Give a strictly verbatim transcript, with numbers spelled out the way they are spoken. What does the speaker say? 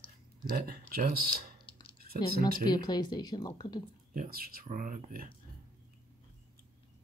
And that just fits into. There must be a place that you can lock it in. Yeah, it's just right there.